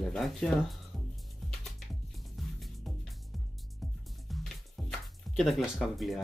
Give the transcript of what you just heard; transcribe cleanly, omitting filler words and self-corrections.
Λεδάκια. Και τα κλασικά βιβλία.